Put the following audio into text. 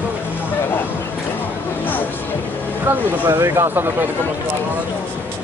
Κάνε το παιδί, κάνω στα το.